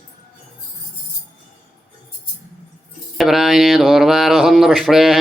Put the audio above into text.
పరాయణే దూర్వారోహం పుష్పే.